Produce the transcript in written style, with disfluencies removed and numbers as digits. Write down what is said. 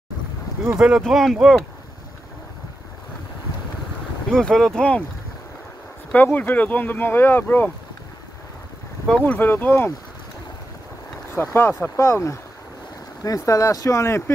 Il est où le Vélodrome, bro? Il est où le Vélodrome? C'est pas où le Vélodrome de Montréal, bro? C'est pas où le Vélodrome? Ça parle, mais l'installation olympique.